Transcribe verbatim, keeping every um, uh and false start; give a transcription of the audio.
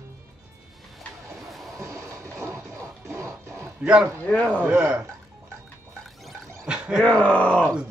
You got him. Yeah. Yeah. Yeah. This is